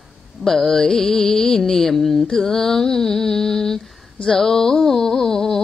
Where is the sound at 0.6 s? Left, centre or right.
Centre.